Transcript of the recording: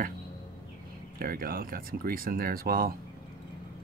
There we go. Got some grease in there as well.